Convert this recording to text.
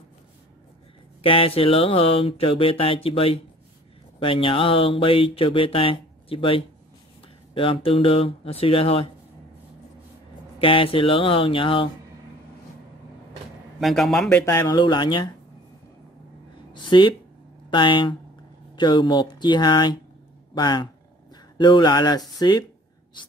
K sẽ lớn hơn trừ beta chia pi và nhỏ hơn pi trừ beta chia pi. Được không? Tương đương, nó suy ra thôi. K sẽ lớn hơn, nhỏ hơn. Bạn cần bấm beta, bạn lưu lại nhé. Shift tan trừ 1 chia 2 bằng, lưu lại là shift.